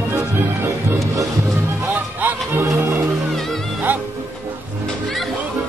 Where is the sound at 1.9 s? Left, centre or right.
Right.